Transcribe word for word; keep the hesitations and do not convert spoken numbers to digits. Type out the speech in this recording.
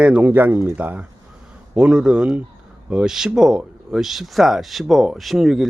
농장입니다. 오늘은 십오, 십사, 십오, 십육 일.